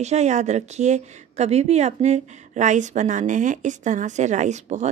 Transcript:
हमेशा याद रखिए, कभी भी आपने राइस बनाने हैं इस तरह से राइस बहुत।